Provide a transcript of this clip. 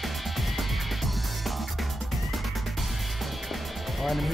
Auf einem